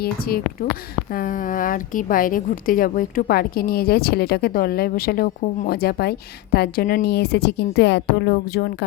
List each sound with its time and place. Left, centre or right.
0.0 s a woman's voice: left